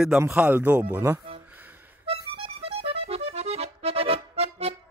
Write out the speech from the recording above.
Da hal dobil, no.